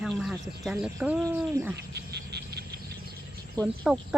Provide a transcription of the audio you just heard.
ช่างมหัศจรรย์เหลือเกินอ่ะ ฝนตก